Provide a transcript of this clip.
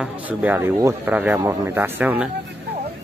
Subir ali o outro para ver a movimentação, né?